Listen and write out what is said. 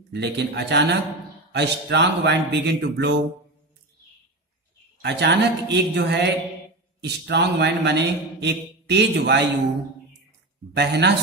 लेकिन अचानक, a strong wind began to blow, अचानक एक जो है स्ट्रांग वाइंड माने एक तेज वायु बहना।